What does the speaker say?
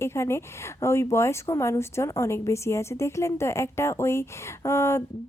এখানে ওই বয়স্ক মানুষজন অনেক বেশি আছে। দেখলেন তো একটা ওই।